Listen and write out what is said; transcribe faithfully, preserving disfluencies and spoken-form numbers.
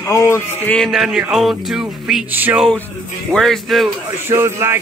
Own stand on your own two feet shows. Where's the shows like?